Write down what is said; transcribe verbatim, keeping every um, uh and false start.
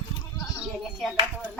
गेल्या शेतात.